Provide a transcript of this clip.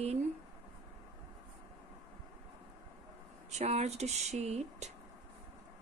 In charged sheet.